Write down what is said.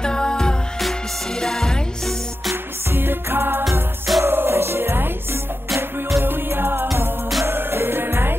You see the ice, you see the cars, that shit ice everywhere we are. Day and night.